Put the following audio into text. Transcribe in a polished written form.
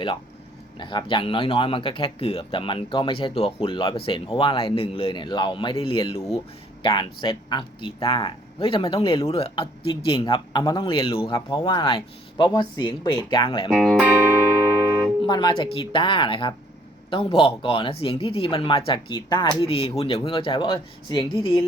หรอก นะครับ อย่างน้อยๆ มันก็แค่เกือบ แต่มันก็ไม่ใช่ตัวคุณ 100%เพราะว่าอะไรหนึ่งเลยเนี่ยเราไม่ได้เรียนรู้การ set up กีตาร์เฮ้ยทำไมต้องเรียนรู้ด้วยเอาจริง ๆ ครับเอามาต้องเรียนรู้ครับ เพราะว่าอะไร เพราะว่าเสียงเบสกลางแหลม มันมาจากกีตาร์นะครับ ต้องบอกก่อนนะเสียงที่ดีมันมาจากกีตาร์ที่ดี คุณอย่าเพิ่งเข้าใจว่าเสียงที่ดี